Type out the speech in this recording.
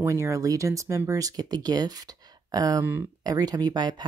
When your Allegiance members get the gift, every time you buy a